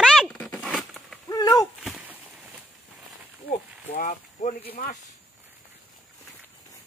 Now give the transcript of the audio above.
Lu. Wah, babon iki, Mas.